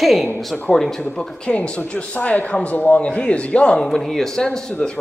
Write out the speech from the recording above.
Kings, according to the book of Kings. So Josiah comes along, and he is young when he ascends to the